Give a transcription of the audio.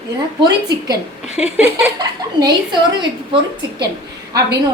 பொரி சிக்கன், நெய் சோறு வித் பொரி சிக்கன் அப்படின்னு.